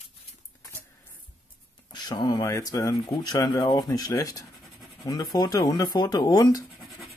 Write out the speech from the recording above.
Schauen wir mal, jetzt wäre ein Gutschein wäre auch nicht schlecht. Hundepfote, Hundepfote und...